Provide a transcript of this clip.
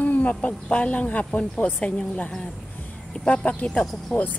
Mapagpalang hapon po sa inyong lahat. Ipapakita ko po sa